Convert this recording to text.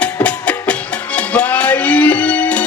बाई।